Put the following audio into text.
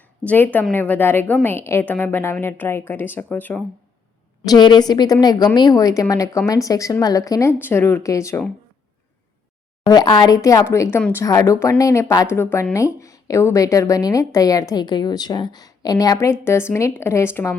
જે તમને વધારે ગમે એ તમે બનાવીને ટ્રાય કરી શકો છો. જે રેસીપી તમને ગમી હોય તે મને કમેન્ટ સેક્શનમાં લખીને જરૂર કહેજો. હવે આ રીતે આપણું એકદમ જાડું પણ નહીં ને પાતળું પણ નહીં એવું બેટર બનીને તૈયાર થઈ ગયું છે. એને આપણે 10 મિનિટ રેસ્ટમાં.